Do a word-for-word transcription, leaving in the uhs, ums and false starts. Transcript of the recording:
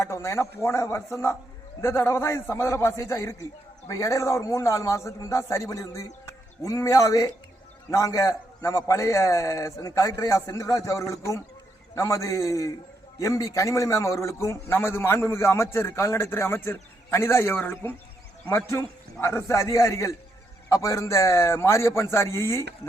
வந்தோம். ஏன்னா போன வருஷம் தான், இந்த தடவை தான் இது சமதள பாசேஜாக இருக்குது. இப்போ இடையில தான் ஒரு மூணு நாலு மாதத்துக்கு முன் தான் சரி பண்ணியிருந்து. உண்மையாகவே நாங்கள் நம்ம பழைய கலெக்டர் ஐயா செந்தில்ராஜ் அவர்களுக்கும், நமது எம்பி கனிமொழி மேம் அவர்களுக்கும், நமது மாண்புமிகு அமைச்சர் கால்நடைத்துறை அமைச்சர் அனிதா அவர்களுக்கும் மற்றும் அரசு அதிகாரிகள் அப்போ இருந்த மாரியப்பன் சார் இஇ.